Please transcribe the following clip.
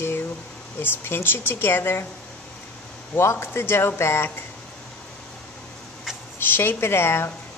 Do is pinch it together, walk the dough back, shape it out.